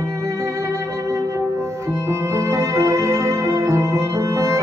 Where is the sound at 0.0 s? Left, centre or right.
Right.